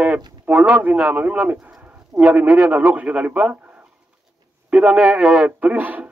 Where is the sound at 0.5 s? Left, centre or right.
Centre.